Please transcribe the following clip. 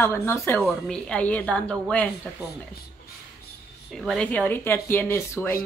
No se dormía ahí dando vueltas con él. Y parece que ahorita ya tiene sueño.